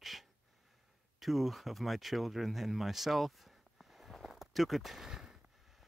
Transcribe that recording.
Two of my children and myself took it.